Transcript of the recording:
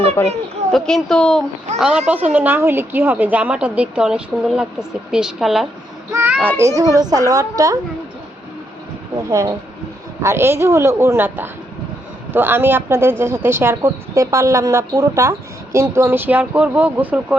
করে। তো কিন্তু আমার পছন্দ না হইলে কি হবে, জামাটা দেখতে অনেক সুন্দর লাগতেছে, পেশ কালার। আর এই যে হলো সালোয়ারটা, হ্যাঁ, আর এই যে হলো ওড়নাটা। তো আমি আপনাদের সাথে শেয়ার করতে পারলাম না পুরোটা, কিন্তু আমি শেয়ার করব গোসল করে।